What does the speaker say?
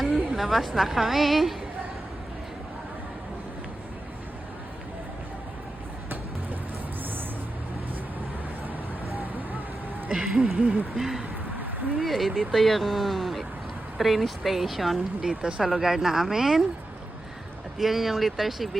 Labas na kami. Eh, dito yung train station dito sa lugar namin. At yun yung letter C.